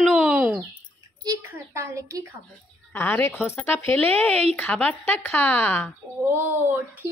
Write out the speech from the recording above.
কি তাহলে কি খাবো? আরে খোসাটা ফেলে এই খাবারটা খা। ও।